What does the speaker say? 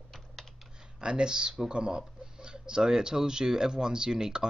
And this will come up. So it tells you everyone's unique